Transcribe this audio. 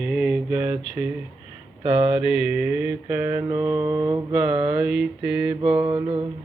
গেছে তারে কেন গাইতে বলো।